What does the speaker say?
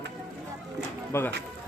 बघा.